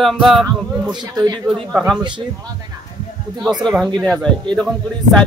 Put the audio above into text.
আমরা মসজিদ তৈরি করি, পাকা মসজিদ প্রতি বছরে ভাঙ্গি নেওয়া যায়। এরকম করে 4